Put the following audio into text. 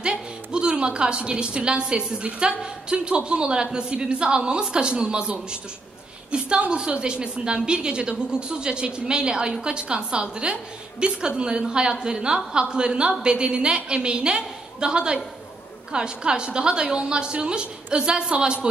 Bu duruma karşı geliştirilen sessizlikten tüm toplum olarak nasibimizi almamız kaçınılmaz olmuştur. İstanbul Sözleşmesi'nden bir gecede hukuksuzca çekilmeyle ayyuka çıkan saldırı, biz kadınların hayatlarına, haklarına, bedenine, emeğine daha da karşı daha da yoğunlaştırılmış özel savaş.